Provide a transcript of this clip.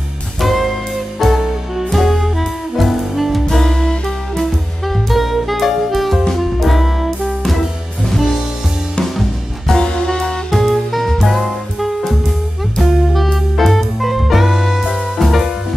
(no speech)